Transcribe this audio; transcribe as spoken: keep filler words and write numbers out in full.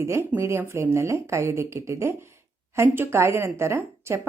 ಇದೆ. ಮೀಡಿಯಂ ಫ್ಲೇಮ್ನಲ್ಲೇ ಕಾಯೋದಕ್ಕಿಟ್ಟಿದ್ದೆ. ಹಂಚು ಕಾಯ್ದ ನಂತರ ಚಪಾತಿ.